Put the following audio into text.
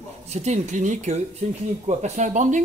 C'était une clinique, c'est une clinique quoi? Personal branding?